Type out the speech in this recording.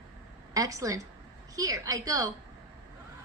Excellent. Here I go.